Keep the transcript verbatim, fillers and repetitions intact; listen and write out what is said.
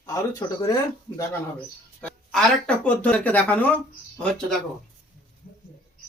আরো ছোট করে দেখানো হবে। আর একটা পদ্ধতিকে দেখানো হচ্ছে, দেখো।